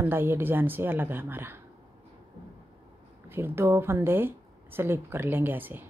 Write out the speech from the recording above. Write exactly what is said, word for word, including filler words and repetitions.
फंदा ये डिजाइन से अलग है हमारा। फिर दो फंदे स्लिप कर लेंगे ऐसे।